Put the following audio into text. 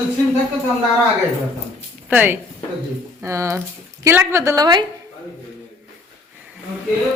সিম থাকতে তো আমরা আরো আগে যেতাম। তাই? কি লাগবে দুলা ভাই? ওকে।